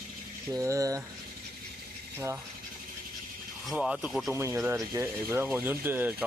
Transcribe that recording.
வாத்து கூட்டமும் இங்கே தான் இருக்குது. இப்போ தான் கொஞ்சோண்டு.